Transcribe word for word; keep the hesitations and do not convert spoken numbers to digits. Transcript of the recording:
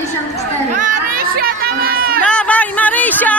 Marysia, dawaj! Dawaj, Marysia!